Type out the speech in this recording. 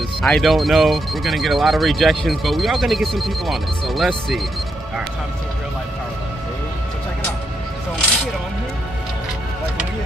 I don't know. We're gonna get a lot of rejections, but we are gonna get some people on it. So let's see. All right, time to a real life power. So check it out. So we get on here, like when we